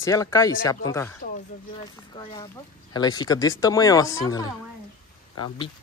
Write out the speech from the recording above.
Se ela cair, se a planta... Gostosa, viu, essas goiabas. Ela fica desse tamanho assim, galera. Tá uma.